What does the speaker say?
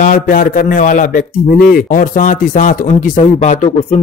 प्यार करने वाला व्यक्ति मिले और साथ ही साथ उनकी सभी बातों को सुन।